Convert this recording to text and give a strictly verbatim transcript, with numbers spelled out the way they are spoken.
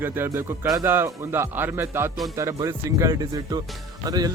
ಅಂತ ಹೇಳ್ಬೇಕು. ಕಳೆದ ಒಂದು ಆರು ಮ್ಯಾಚ್ ಆತು ಅಂತಾರೆ, ಬರೀ ಸಿಂಗಲ್ ಡಿಜಿಟು. ಅಂದ್ರೆ.